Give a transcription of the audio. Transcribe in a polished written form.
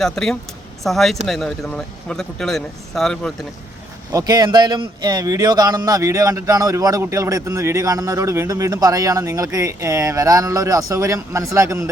അത്രയും സഹായിച്ചിട്ടുണ്ടായിരുന്നു അവർ നമ്മളെ ഇവിടുത്തെ കുട്ടികൾ തന്നെ, സാറെ പോലെ തന്നെ. ഓക്കെ, എന്തായാലും വീഡിയോ കണ്ടിട്ടാണ് ഒരുപാട് കുട്ടികൾ ഇവിടെ എത്തുന്നത്. വീഡിയോ കാണുന്നവരോട് വീണ്ടും വീണ്ടും പറയുകയാണ്, നിങ്ങൾക്ക് വരാനുള്ള ഒരു അസൗകര്യം മനസ്സിലാക്കുന്നുണ്ട്.